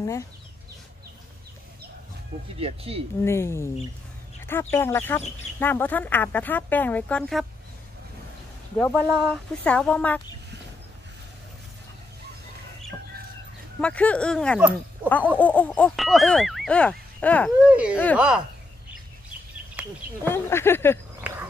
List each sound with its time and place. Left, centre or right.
2.6 s speech: centre
3.2 s speech: centre
8.7 s speech: centre
13.7 s speech: centre
19.8 s a sound: centre
20.2 s speech: centre